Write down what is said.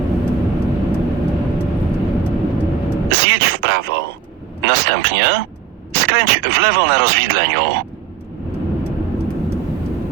Zjedź w prawo. Następnie skręć w lewo na rozwidleniu.